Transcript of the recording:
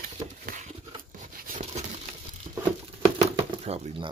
Probably not.